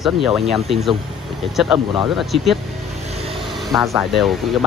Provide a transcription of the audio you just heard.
Rất nhiều anh em tin dùng cái chất âm của nó rất là chi tiết, ba giải đều cũng như.